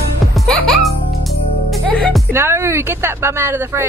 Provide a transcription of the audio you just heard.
No, get that bum out of the frame.